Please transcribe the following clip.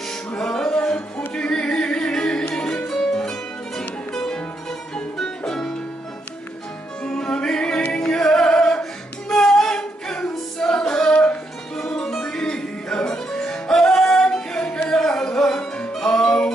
Chorar por ti. Na minha mente cansada, todo dia, a gargalhada ao